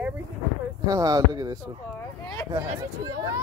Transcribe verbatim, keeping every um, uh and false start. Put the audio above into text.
Every single person. Ah, look at this one.